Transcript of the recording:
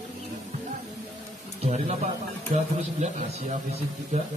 Dari lapak 39 Asia Fisik 3.